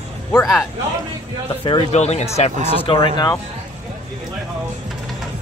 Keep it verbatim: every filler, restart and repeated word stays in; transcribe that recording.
We're at the Ferry Building in San Francisco right now.